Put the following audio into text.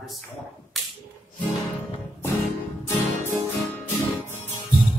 This morning.